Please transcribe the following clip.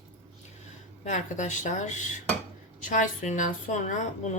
Ve arkadaşlar, çay suyundan sonra bunu